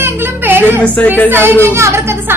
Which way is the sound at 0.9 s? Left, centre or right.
Left.